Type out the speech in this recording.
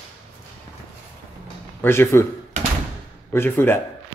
Where's your food? Where's your food at?